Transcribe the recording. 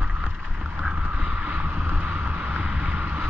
(no speech)